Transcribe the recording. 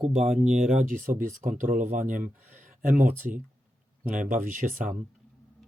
Kuba nie radzi sobie z kontrolowaniem emocji, bawi się sam.